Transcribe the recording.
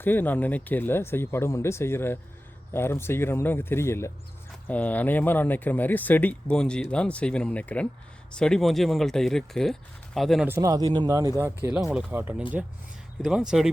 நான் நினைக்கல செய்யப்படும் என்று செய்கிற யாரும் செய்கிறோம்னு எனக்கு தெரியல. அநேகமாக நான் நினைக்கிற மாதிரி செடி போஞ்சி தான் செய்வேணும்னு நினைக்கிறேன். செடி போஞ்சி இவங்கள்ட்ட இருக்குது. அது என்னோட சொன்னால் அது இன்னும் நான் இதாக்கல உங்களுக்கு காட்டணும். நெஞ்ச இது வந்து செடி.